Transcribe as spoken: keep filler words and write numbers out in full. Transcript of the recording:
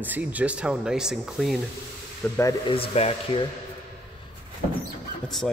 See just how nice and clean the bed is back here. It's like